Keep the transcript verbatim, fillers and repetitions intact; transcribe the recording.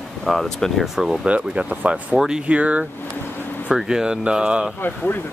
Uh, that's been here for a little bit. We got the five forty here. Friggin' uh, five forty.